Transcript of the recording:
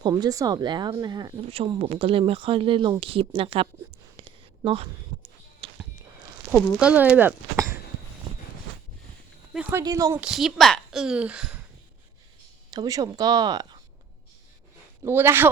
ผมจะสอบแล้วนะฮะท่านผู้ชมผมก็เลยไม่ค่อยได้ลงคลิปนะครับ เนาะ ผมก็เลยแบบ ไม่ค่อยได้ลงคลิปอะ่ะเออ ท่านผู้ชมก็ รู้นะ